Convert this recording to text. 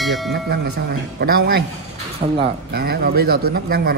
Việc nắp răng là xong này, có đau không anh? Không ạ. Đấy, và bây giờ tôi nắp răng vào.